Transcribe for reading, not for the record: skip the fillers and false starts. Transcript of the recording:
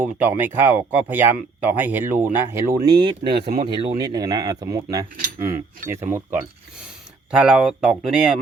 ตอกไม่เข้า ก็พยายามตอกให้เห็นรูนะเห็นรูนิดนึงสมมติเห็นรูนิดนึงนะสมมตินะ นี่สมมติก่อน ถ้าเราตอกตัวนี้